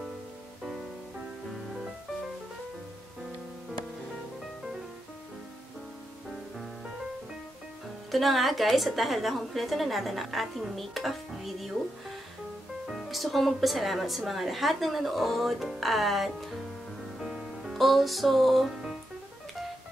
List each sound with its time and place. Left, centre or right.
8.1 s speech: centre
12.8 s speech: centre
17.3 s music: centre
17.7 s speech: centre